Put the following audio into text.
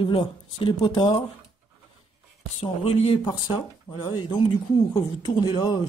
Et voilà, c'est les potards qui sont reliés par ça. Voilà, et donc du coup, quand vous tournez là,